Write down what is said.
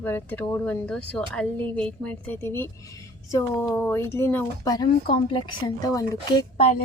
ಬರುತ್ತೆ ರೋಡ್ ಒಂದು. ಸೊ ಅಲ್ಲಿ ವೆಯ್ಟ್ ಮಾಡ್ತಾಯಿದ್ದೀವಿ. ಸೊ ಇಲ್ಲಿ ನಾವು ಪರಮ್ ಕಾಂಪ್ಲೆಕ್ಸ್ ಅಂತ ಒಂದು ಕೇಕ್ ಪ್ಯಾಲೇಸ್.